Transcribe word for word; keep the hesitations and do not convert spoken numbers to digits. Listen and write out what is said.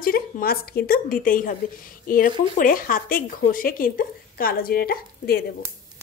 জিরে মাস্ট কিন্তু দিতেই হবে। এরকম করে হাতে ঘষে কিন্তু কালো জিরেটা দিয়ে দেবো।